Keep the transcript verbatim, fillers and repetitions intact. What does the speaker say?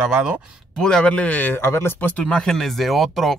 Grabado. Pude haberle, haberles puesto imágenes de otro.